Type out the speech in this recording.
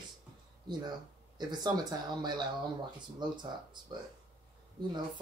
You know, if it's summertime, I might like, oh, I'm rocking some low tops, but you know,